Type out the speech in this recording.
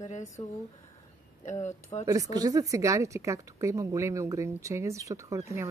Харесало това, че Разкажи за цигарите, как тук има големи ограничения, защото хората няма.